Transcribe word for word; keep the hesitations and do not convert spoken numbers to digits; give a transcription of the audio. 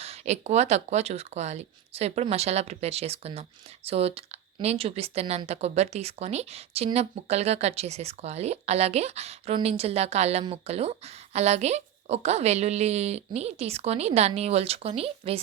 ఎక్కువ తక్కువ చూసుకోవాలి. సో ఇప్పుడు మసాలా ప్రిపేర్ చేసుకుందాం. సో నేను చూపిస్తున్నంత కొబ్బరి తీసుకొని చిన్న ముక్కలుగా కట్ చేసేసుకోవాలి. అలాగే రెండించుల దాకా అల్లం ముక్కలు, అలాగే ఒక వెల్లుల్లిని తీసుకొని దాన్ని ఒలుచుకొని వేసే.